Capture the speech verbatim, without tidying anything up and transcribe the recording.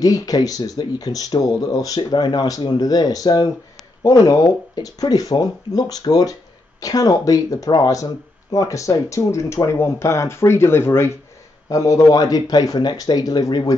D cases that you can store that will sit very nicely under there. So all in all, it's pretty fun, looks good, cannot beat the price, and like I say, two hundred and twenty-one pounds, free delivery, um, although I did pay for next day delivery with